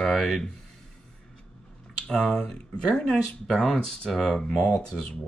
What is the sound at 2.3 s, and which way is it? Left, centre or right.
Speech, centre.